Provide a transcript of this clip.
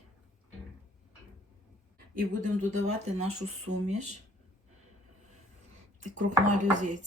І будемо додавати нашу суміш крохмалю з яйця.